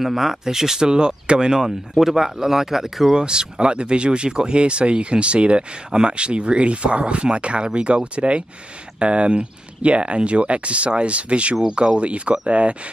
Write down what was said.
On the map, there's just a lot going on. What about I like about the Coros? I like the visuals you've got here, so you can see that I'm actually really far off my calorie goal today. Yeah, and your exercise visual goal that you've got there.